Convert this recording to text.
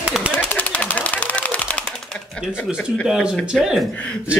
This was 2010.